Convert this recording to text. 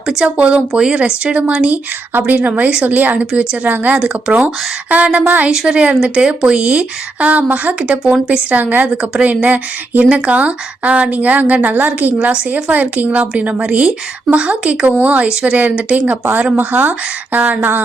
தப்பிச்சா போதும், போய் ரெஸ்ட் எடுமா நீ அப்படின்ற மாதிரி சொல்லி அனுப்பி வச்சிடுறாங்க. அதுக்கப்புறம் நம்ம ஐஸ்வர்யா இருந்துட்டு போய் மகா கிட்ட ஃபோன் பேசுகிறாங்க. அதுக்கப்புறம் என்னக்கா நீங்கள் அங்கே நல்லா இருக்கீங்களா, சேஃபாக இருக்கீங்களா அப்படின்ற மாதிரி மகா கேட்கவும் ஐஸ்வர்யா இருந்துட்டு, இங்கே பாரு மகா, நான்